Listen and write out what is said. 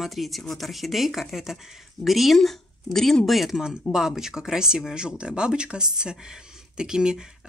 Смотрите, вот орхидейка, это Green Batman, бабочка, красивая желтая бабочка с такими